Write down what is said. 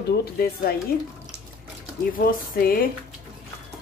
Produto desses aí. E você